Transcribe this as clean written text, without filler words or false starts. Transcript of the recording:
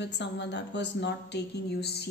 With someone that was not taking you